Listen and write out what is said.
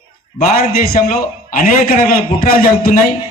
భారతదేశంలో అనేక రకాల కుట్రలు జరుగుతున్నాయి.